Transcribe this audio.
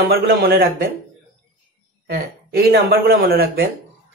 নাম্বারগুলো মনে রাখবেন। হ্যাঁ, এই নাম্বারগুলো মনে রাখবেন।